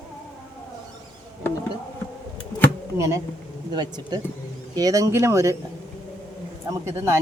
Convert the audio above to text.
എന്നിട്ട് ഇങ്ങനെ ഇത് വെച്ചിട്ട് ഏതെങ്കിലും ഒരു നമുക്കിത്.